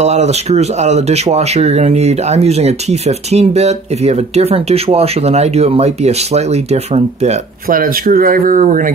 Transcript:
A lot of the screws out of the dishwasher you're going to need. I'm using a T15 bit. If you have a different dishwasher than I do, it might be a slightly different bit. Flathead screwdriver, we're going to